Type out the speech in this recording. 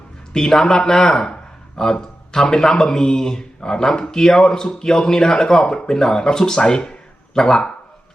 ตีน้ำราดหน้า ทำเป็นน้ำบะหมี่น้ำเกี๊ยวน้ำซุปเกี๊ยวพวกนี้นะฮะแล้วก็เป็นน้ำซุปใส หลักๆ